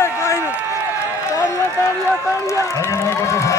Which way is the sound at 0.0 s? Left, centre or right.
Left.